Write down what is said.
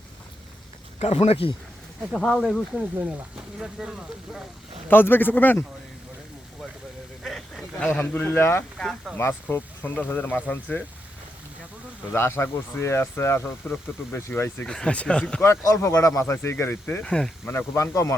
কারফু নাকি? একটা ফাল দেয় বুঝতে নিতে নেলা। তাজ ভাই কিছু করবেন? আলহামদুলিল্লাহ, মাছ খুব সুন্দর সাইজের মাছ আনছে। তো যা আশা করছি আছে আর অতিরিক্ত একটু বেশি হয়েছে, কিছু কিছু কয়েক অল্প কটা মাছ আছে এই গাড়িতে, মানে খুব আনকমন।